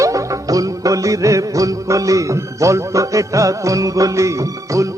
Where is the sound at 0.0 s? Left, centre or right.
Right.